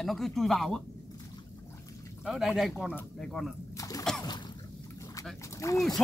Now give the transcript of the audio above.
Nó cứ chui vào á. Đó, đây đây con nữa, đây con nữa. Đây. Ui.